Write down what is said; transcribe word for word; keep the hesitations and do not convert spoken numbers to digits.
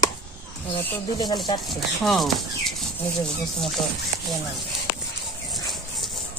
ওরা তো দিলে খালি কাটছে। হ্যাঁ, নিজের গোছ মতো।